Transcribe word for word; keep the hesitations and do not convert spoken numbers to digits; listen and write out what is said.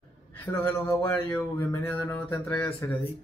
Hello, hello, how are you? Bienvenido de nuevo a esta entrega de Serie.